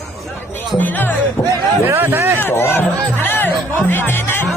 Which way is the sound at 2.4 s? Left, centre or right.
Left.